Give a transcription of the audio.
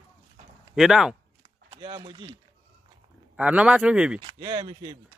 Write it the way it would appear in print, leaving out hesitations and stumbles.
Ye down. Yeah, Moji. Abnoma match no hwɛ bi. Yeah, mehwɛ bi.